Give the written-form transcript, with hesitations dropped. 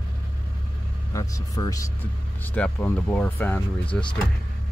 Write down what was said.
That's the first step on the blower fan resistor.